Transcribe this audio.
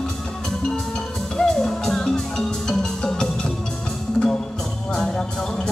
บอกตรงว่ารักน้อง